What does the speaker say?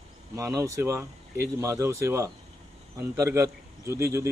માનવ સેવા એ જ માધવ સેવા અંતર્ગત જુદી જુદી.